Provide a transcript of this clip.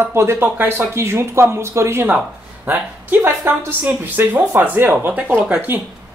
Poder tocar isso aqui junto com a música original, né? Que vai ficar muito simples. Vocês vão fazer, ó, vou até colocar aqui.